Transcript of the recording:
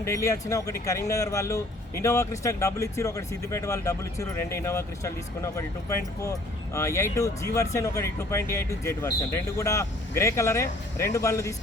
ఢిల్లీ వచ్చిన ఒకటి కరీంనగర్ వాళ్ళు ఇన్నోవా క్రిస్టాకి డబ్బులు ఇచ్చారు, ఒకటి సిద్దిపేట వాళ్ళు డబ్బులు ఇచ్చారు. రెండు ఇన్నోవా క్రిస్టాలు తీసుకున్న, ఒకటి 2.48 G version, ఒకటి 2.8 Z version. రెండు కూడా గ్రే కలరే. రెండు బండ్లు.